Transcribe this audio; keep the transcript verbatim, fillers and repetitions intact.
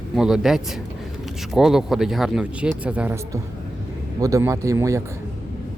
Молодець, в школу ходить, гарно вчиться зараз, то буду мати йому як.